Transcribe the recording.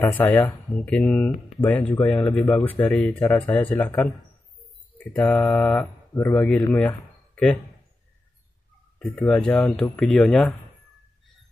Saya. Mungkin banyak juga yang lebih bagus dari cara saya, silahkan kita berbagi ilmu ya. Oke, itu aja untuk videonya.